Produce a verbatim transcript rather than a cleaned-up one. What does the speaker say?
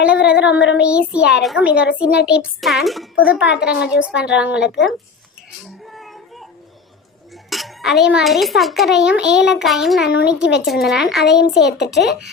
கழுவுறது ரொம்ப ரொம்ப ஈஸியாக இருக்கும். இது ஒரு சின்ன டிப்ஸ் தான் புது பாத்திரங்கள் யூஸ் பண்ணுறவங்களுக்கு. அதே மாதிரி சர்க்கரையும் ஏலக்காயும் நான் நுணுக்கி வச்சுருந்தேன் நான், அதையும் சேர்த்துட்டு.